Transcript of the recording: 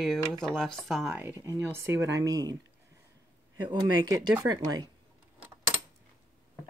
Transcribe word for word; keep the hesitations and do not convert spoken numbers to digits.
The left side, and you'll see what I mean. It will make it differently.